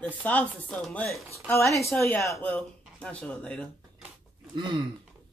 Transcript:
The sauce is so much. Oh, I didn't show y'all. Well, I'll show it later.